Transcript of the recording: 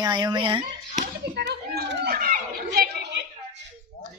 आए हुए हैं।